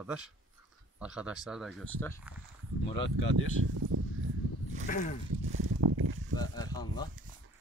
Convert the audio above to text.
Beraber arkadaşlar da göster. Murat Kadir ve Erhan'la.